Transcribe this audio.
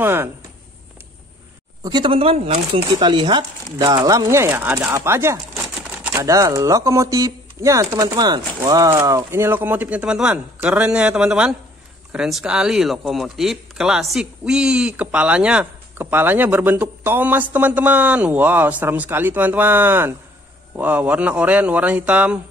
Oke teman-teman, langsung kita lihat dalamnya ya, ada apa aja. Ada lokomotifnya teman-teman. Wow, ini lokomotifnya teman-teman. Keren ya teman-teman. Keren sekali lokomotif klasik. Wih, kepalanya berbentuk Thomas teman-teman. Wow, serem sekali teman-teman. Wow, warna oranye, warna hitam.